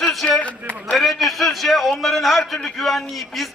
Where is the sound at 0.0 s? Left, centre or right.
Centre.